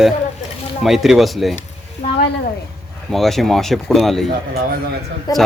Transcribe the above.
मैत्री बसले. लावायला जाऊया. मग असे मासे पकडून आले.